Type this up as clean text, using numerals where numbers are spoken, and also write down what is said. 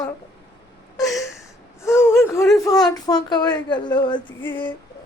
আমার ঘরে ফাট ফাঁকা হয়ে গেল আজকে।